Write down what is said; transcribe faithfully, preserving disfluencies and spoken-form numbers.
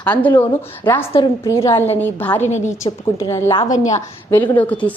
అందులోనూ రాజ్ తరుణ్ ప్రియురాలని, భార్యనని చెప్పుకుంటున్న లావణ్య వెలుగులోకి తీసుకు.